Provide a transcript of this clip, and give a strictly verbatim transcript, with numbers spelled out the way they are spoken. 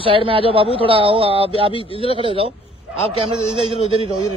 Side में आ जाओ बाबू, थोड़ा आओ, आप अभी इधर खड़े हो जाओ आप, कैमरे इधर इधर इधर ही रहो, इधर।